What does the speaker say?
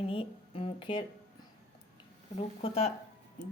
মুখের রুক্ষতা।